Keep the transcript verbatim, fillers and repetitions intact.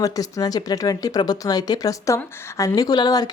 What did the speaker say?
వర్తిస్తుందని చెప్పినటువంటి ప్రభుత్వం అయితే ప్రస్తుతం అన్ని కులాల వారికి.